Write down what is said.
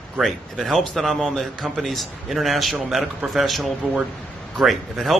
Great. If it helps that I'm on the company's International Medical Professional Board, great. If it helps